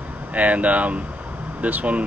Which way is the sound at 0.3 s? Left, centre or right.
Right.